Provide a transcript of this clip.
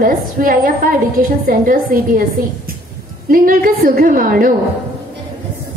Sri Ayyappa Education Centre, CBSE. നിങ്ങൾക്ക് സുഖമാണോ?